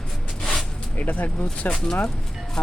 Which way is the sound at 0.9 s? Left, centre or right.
Left.